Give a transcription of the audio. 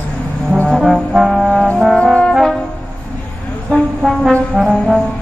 (no speech)